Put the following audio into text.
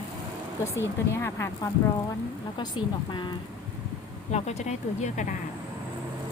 ตัวซีลตัวนี้ค่ะผ่านความร้อนแล้วก็ซีลออกมา เราก็จะได้ตัวเยื่อกระดาษ